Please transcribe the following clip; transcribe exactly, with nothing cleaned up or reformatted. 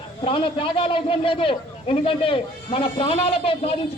ప్రాణ త్యాగాలు అవసరం లేదు. ఎందుకంటే మన ప్రాణాలతో సాధించు.